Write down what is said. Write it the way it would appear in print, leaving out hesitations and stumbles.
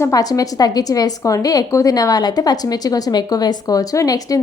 పచ్చిమిర్చి తగ్గించి వేసుకోండి. ఎక్కువ తినే వాళ్ళైతే పచ్చిమిర్చి కొంచెం ఎక్కువ వేసుకోవచ్చు. నెక్స్ట్.